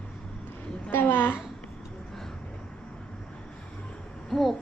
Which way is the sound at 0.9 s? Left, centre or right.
Left.